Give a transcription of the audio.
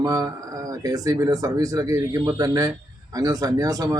KSEBയിലെ സർവീസിലൊക്കെ ഇരിക്കുമ്പോൾ തന്നെ അങ്ങ് സന്യാസമായി.